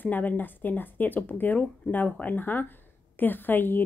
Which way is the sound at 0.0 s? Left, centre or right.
Left.